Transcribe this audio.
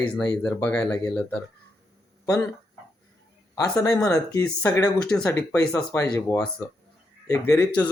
नाही जर बघायला गेलं तर. पण असं नाही म्हणत की सगळ्या गोष्टींसाठी पैसाच पाहिजे बुवा असं. एक गरीबच्या.